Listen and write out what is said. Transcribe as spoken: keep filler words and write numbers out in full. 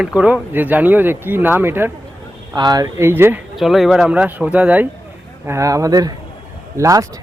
করো যে জানিও যে কি নাম এটার। আর এই যে চলো এবার আমরা সোজা যাই আমাদের লাস্ট।